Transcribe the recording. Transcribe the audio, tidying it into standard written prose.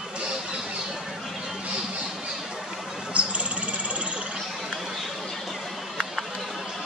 (no speech)